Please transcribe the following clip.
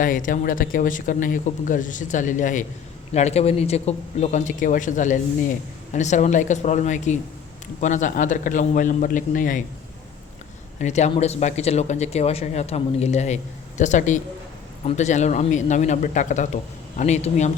आहे. त्यामुळे आता KYC करणं हे खूप गरजेचे झालेले आहे. लाडक्या बहिणीचे खूप लोकांचे KYC झालेले नाही आहे आणि सर्वांना एकच प्रॉब्लेम आहे की कोणाचा आधार कार्डला mobile number link नाही आहे आणि त्यामुळेच बाकीच्या लोकांचे KYC ह्या थांबून गेले आहे. त्यासाठी आमच्या चॅनलवर आम्ही नवीन अपडेट टाकत राहतो आणि तुम्ही आमच्या.